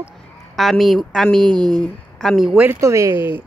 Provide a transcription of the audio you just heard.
a mi huerto de